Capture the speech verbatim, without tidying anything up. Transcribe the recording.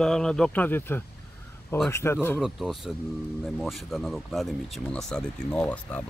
Da nadoknadite ove štete? Dobro, to se ne može da nadoknadi, mi ćemo nasaditi nova stabla.